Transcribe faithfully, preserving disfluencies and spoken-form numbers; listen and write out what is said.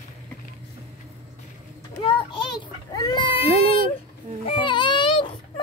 No egg. No, no, no. Egg.